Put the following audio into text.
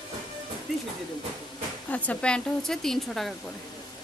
300 দিয়ে দেন। আচ্ছা, প্যান্টটা হচ্ছে 300 টাকা করে।